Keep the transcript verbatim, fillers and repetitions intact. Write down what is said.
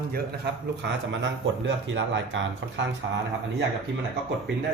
เยอะนะครับ ลูกค้าจะมานั่งกดเลือกทีละรายการค่อนข้างช้านะครับ อันนี้อยากจะพิมพ์อันไหนก็กดปริ้นได้